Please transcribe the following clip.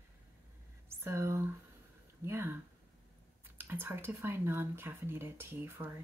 So yeah, it's hard to find non-caffeinated tea for